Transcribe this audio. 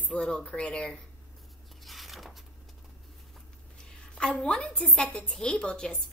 Little critter. I wanted to set the table just